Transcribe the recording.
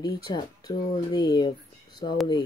Richard to leave slowly.